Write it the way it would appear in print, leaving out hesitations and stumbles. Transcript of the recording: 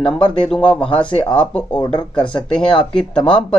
Number दे दूंगा, वहां से आप ऑर्डर कर सकते हैं। आपकी तमाम।